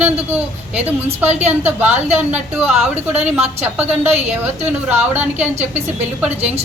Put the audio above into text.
అందుకు ఏదో మున్సిపాలిటీ అంతా వాళ్ళదే అన్నట్టు ఆవిడ కూడా మాకు చెప్పకుండా ఎవరితో నువ్వు రావడానికి అని చెప్పేసి బెల్లుపడి జంక్షన్.